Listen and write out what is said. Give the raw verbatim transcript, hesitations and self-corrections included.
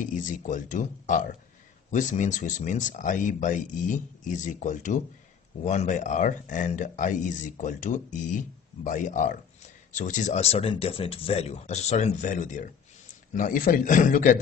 Is equal to R, which means which means I by E is equal to one by R, and I is equal to E by R. So which is a certain definite value, a certain value there. Now if I look at